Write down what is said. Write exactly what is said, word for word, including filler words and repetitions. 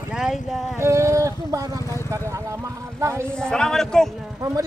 La ilaha. Eh, subhanallah kadi alama la ilaha. Salam alaikum. Mamadi.